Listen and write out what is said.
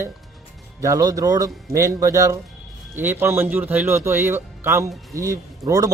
Jhalod road main બજાર એ પણ મંજૂર થયેલો હતો. એ કામ એ રોડ.